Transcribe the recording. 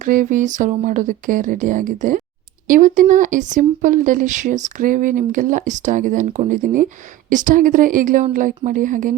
Gravy serve ಮಾಡೋದಕ್ಕೆ ರೆಡಿಯಾಗಿದೆ. ಇವತ್ತಿನ ಈ simple delicious gravy ನಿಮಗೆಲ್ಲ ಇಷ್ಟ ಆಗಿದೆ ಅಂದ್ಕೊಂಡಿದ್ದೀನಿ. ಇಷ್ಟ ಆಗಿದ್ರೆ ಈಗಲೇ ಒಂದು ಲೈಕ್ ಮಾಡಿ, ಹಾಗೆ.